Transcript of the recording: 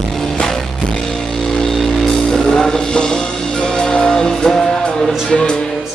Like a fun without a chance.